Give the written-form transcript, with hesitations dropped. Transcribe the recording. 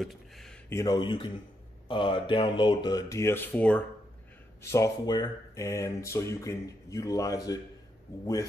You know, you can download the DS4 software, and so you can utilize it with